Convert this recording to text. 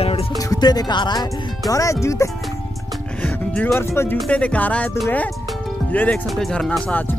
जूते दिखा रहा है, क्यों रे जूते, व्यूअर्स को जूते दिखा रहा है तू है। ये देख सकते हो झरना सा आ चुका।